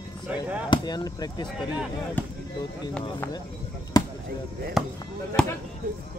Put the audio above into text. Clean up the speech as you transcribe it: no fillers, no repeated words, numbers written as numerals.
शायद ने प्रैक्टिस करी है 2-3 दिन में।